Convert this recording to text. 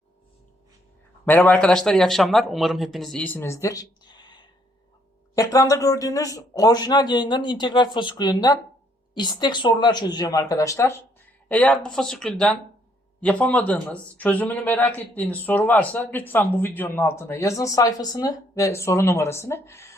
Merhaba arkadaşlar, iyi akşamlar. Umarım hepiniz iyisinizdir. Ekranda gördüğünüz orijinal yayınların integral fasikülünden istek sorular çözeceğim arkadaşlar. Eğer bu fasikülden yapamadığınız, çözümünü merak ettiğiniz soru varsa lütfen bu videonun altına yazın sayfasını ve soru numarasını.